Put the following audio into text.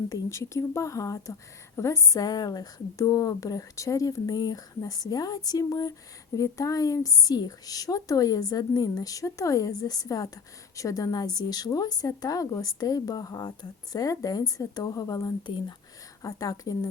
Валентинчиків багато, веселих, добрих, чарівних. На святі ми вітаємо всіх. Що то є за днина, що то є за свято, що до нас зійшлося та гостей багато. Це День Святого Валентина. А так він.